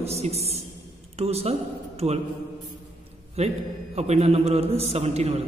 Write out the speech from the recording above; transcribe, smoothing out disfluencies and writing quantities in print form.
6 2s are 12, right? அப்போ என்ன number வருது? 17 வருது.